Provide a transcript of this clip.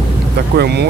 Такое море.